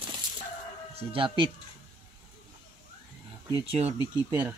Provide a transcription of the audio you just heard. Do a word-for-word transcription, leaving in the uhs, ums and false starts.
Si Japit, future beekeeper.